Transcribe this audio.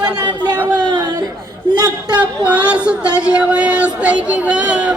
आणल्यावर नकट पोर सुद्धा जेवाय असतंय की ग.